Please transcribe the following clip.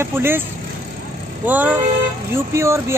Police और UP और बिहार।